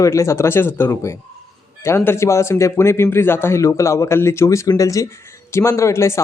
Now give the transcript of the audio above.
भेटले 1770 रुपये. त्यानंतरची बाजार समिती आहे पुणे पिंपरी, जात आहे लोकल. आवक आलेली 24 क्विंटलची. किमान दर भेटले.